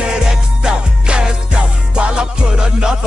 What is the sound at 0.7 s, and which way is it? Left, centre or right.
Music, right.